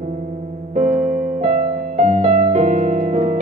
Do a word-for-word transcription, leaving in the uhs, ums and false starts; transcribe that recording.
(no speech)